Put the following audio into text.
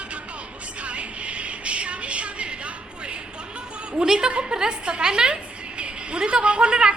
উনি তো খুব ফেরেস্তা, তাই না? উনি তো কখনো রাগ।